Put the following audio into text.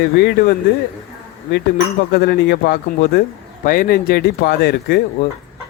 வீடு வந்து வீட்டு மின் பக்கத்தில் நீங்கள் பார்க்கும்போது 15 அடி பாதை இருக்குது.